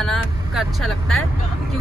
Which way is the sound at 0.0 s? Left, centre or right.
Centre.